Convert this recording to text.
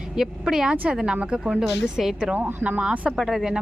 எப்படியாச்சும் அது நமக்கு கொண்டு வந்து சேர்த்துரும். நம்ம ஆசைப்படுறது என்ன?